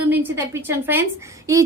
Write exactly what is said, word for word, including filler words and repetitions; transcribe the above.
నుంచి తెప్పించాను ఫ్రెండ్స్. ఈ.